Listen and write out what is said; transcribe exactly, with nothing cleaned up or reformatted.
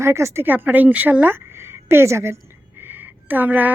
ভাইয়ের কাছ থেকে আপনারা ইনশাল্লাহ পেয়ে যাবেন। তো আমরা।